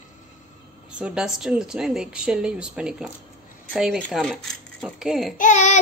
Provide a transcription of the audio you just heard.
So dust இருந்துச்சுன்னா இந்த egg ஷெல்லே use பண்ணிக்கலாம், கை வைக்காமல். ஓகே.